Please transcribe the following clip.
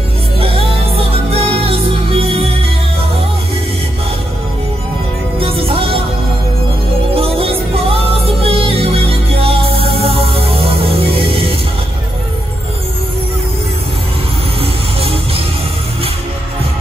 Spend some of this with me. This is how it's supposed to be when you got.